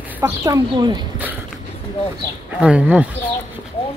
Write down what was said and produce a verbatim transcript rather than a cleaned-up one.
Pak tam gore. Ajmo.